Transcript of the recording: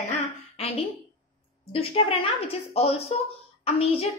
And in Dushtavrana, which is also a major